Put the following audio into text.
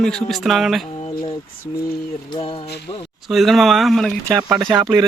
మీకు చూపిస్తున్నానండి. సో ఇదిగోండి మామ, మనకి పడ్డ చేపలు.